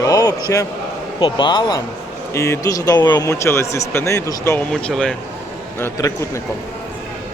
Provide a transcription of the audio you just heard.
Його взагалі по балам. І дуже довго його мучили зі спини, і дуже довго мучили трикутником.